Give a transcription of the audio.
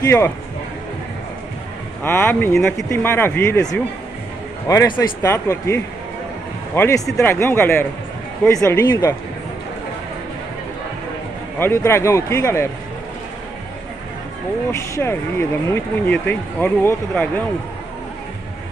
Aqui, ó. Ah, menina, aqui tem maravilhas, viu? Olha essa estátua aqui. Olha esse dragão, galera. Coisa linda. Olha o dragão aqui, galera. Poxa vida, muito bonito, hein? Olha o outro dragão.